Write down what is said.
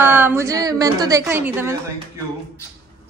मुझे मैंने तो देखा ही नहीं था। Thank you.